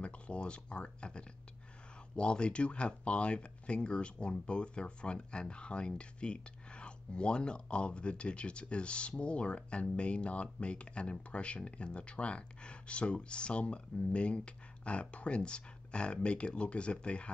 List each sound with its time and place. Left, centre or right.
0.0 s speech: left